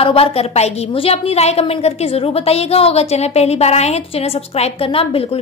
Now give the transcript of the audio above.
कारोबार कर पाएगी। मुझे अपनी राय कमेंट करके जरूर बताइएगा। और अगर चैनल पहली बार आए हैं तो चैनल सब्सक्राइब करना बिल्कुल।